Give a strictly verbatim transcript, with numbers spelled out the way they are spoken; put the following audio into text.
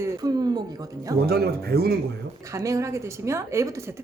품목이거든요. 원장님한테 배우는 거예요? 가맹을 하게 되시면 A부터 Z.